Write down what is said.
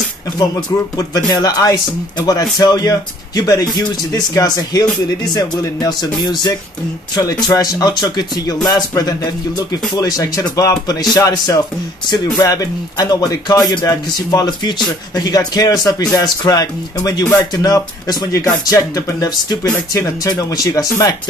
And form a group with Vanilla Ice. And what I tell ya, you better use it. This guy's a hillbilly, this ain't Willie Nelson music. Trailer trash, I'll chuck it to your last breath. And if you're looking foolish like Cheddar Bob when they shot himself. Silly rabbit, I know why they call you that, cause you follow Future like he got carrots up his ass crack. And when you acting up, that's when you got jacked up and left stupid like Tina Turner when she got smacked.